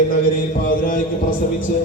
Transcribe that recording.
നഗരിയിൽ പാതിരായ്ക്ക് പ്രസവിച്ച്.